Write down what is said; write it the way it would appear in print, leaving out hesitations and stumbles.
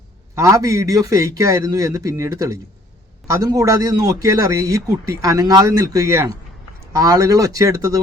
ആ video fake ആയിരുന്നു എന്ന് പിന്നീട് തെളിഞ്ഞു. അതും കൂടാതെ ഇത് നോക്കിയാൽ അറിയാം, ഈ കുട്ടി അനങ്ങാതെ നിൽക്കുകയാണ്. ആളുകൾ ഒച്ചയെടുത്തത്.